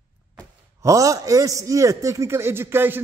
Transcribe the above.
HSE, Technical Education.